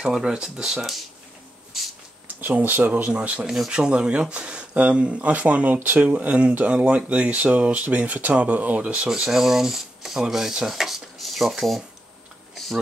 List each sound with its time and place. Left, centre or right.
0.0 s speech: centre
2.4 s speech: right
3.4 s speech: centre
3.7 s speech: centre
9.3 s speech: centre
12.5 s a sound: centre